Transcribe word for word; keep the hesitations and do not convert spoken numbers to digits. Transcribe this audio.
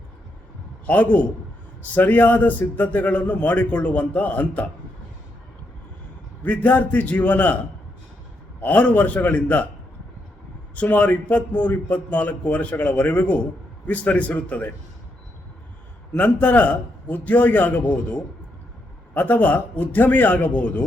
ಹಾಗೂ ಸರಿಯಾದ ಸಿದ್ಧತೆಗಳನ್ನು ಮಾಡಿಕೊಳ್ಳುವಂಥ ಹಂತ. ವಿದ್ಯಾರ್ಥಿ ಜೀವನ ಆರು ವರ್ಷಗಳಿಂದ ಸುಮಾರು ಇಪ್ಪತ್ತ್ಮೂರು ಇಪ್ಪತ್ತ್ನಾಲ್ಕು ವರ್ಷಗಳವರೆಗೂ ವಿಸ್ತರಿಸಿರುತ್ತದೆ. ನಂತರ ಉದ್ಯೋಗಿ ಆಗಬಹುದು ಅಥವಾ ಉದ್ಯಮಿ ಆಗಬಹುದು.